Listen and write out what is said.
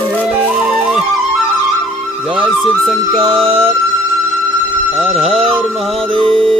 Bhole, Jai Shiv Shankar, Har Har Mahadev.